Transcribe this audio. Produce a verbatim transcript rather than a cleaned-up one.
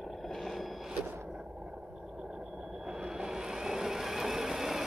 (no speech)